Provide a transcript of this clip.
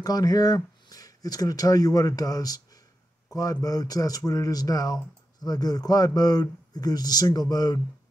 On here, it's going to tell you what it does. Quad mode, so that's what it is now. If I go to quad mode, it goes to single mode.